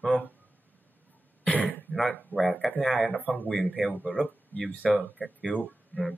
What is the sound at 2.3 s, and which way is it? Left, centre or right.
Speech, left.